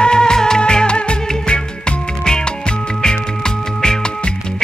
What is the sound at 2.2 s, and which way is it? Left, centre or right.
Music, left.